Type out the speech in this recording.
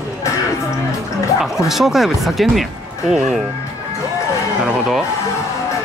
あ、この障害物避けんねや。おうおう、なるほど。